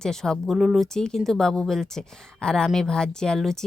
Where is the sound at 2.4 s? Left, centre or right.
Left.